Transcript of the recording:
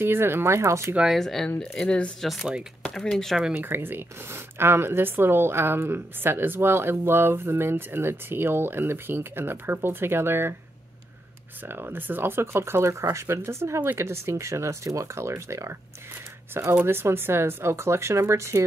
Season in my house, you guys, and it is just like everything's driving me crazy. This little set as well. I love the mint and the teal and the pink and the purple together. So this is also called Color Crush, but it doesn't have like a distinction as to what colors they are. So, oh, this one says, oh, collection number 2.